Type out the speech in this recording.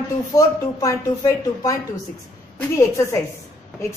24, 2.25, 2.26. இது எக்ஸசைஸ்.